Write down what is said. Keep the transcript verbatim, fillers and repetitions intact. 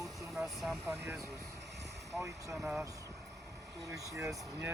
Uczył nas sam Pan Jezus. Ojcze nasz, któryś jest w niebie.